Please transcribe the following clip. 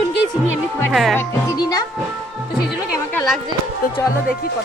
চিনি আমি, খুব একটা চিনি না, তো সেই জন্য কেমন একটা লাগছে। তো চলো দেখি।